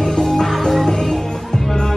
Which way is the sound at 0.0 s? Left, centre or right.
Centre.